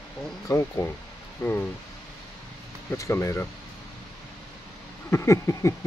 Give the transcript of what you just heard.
Kangkong. What's kamera?